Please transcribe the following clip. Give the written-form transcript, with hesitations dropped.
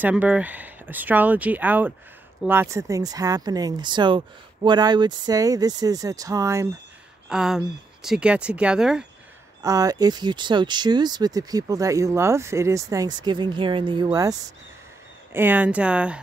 December astrology out, lots of things happening. So what I would say, this is a time to get together, if you so choose, with the people that you love. It is Thanksgiving here in the U.S. And